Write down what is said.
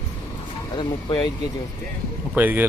అదే 35 కేజీ వస్తుంది. 35 కేజీలు.